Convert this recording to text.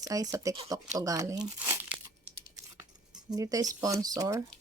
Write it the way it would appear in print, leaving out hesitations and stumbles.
Ay, sa TikTok to galing. Hindi to sponsor.